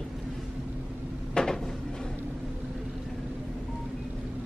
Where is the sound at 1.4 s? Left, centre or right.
Left.